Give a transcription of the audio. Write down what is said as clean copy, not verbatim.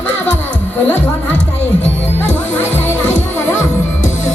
มาบ่ล่ะ เปิดแล้วถอนหายใจ แล้วถอนหายใจหลายเทื่อละเด้อ